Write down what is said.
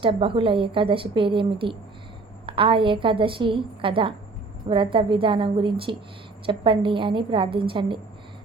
బహుళ ఏకాదశి పేరేమిటి? ఆ ఏకాదశి కథ, వ్రత విధానం గురించి చెప్పండి అని ప్రార్థించండి.